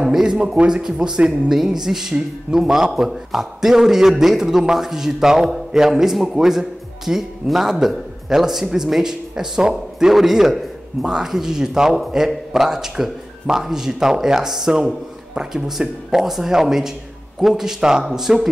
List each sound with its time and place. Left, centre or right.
0.0 s a man's voice: centre